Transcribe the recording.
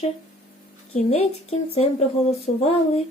Кінець кінцем проголосували.